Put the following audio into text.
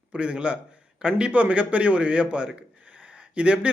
புரியுதுங்களா? கண்டிப்பாக மிகப்பெரிய ஒரு வியப்பாக இருக்குது. இது எப்படி?